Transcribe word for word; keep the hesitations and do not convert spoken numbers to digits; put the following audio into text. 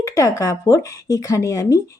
কাপড় এখানে আমি।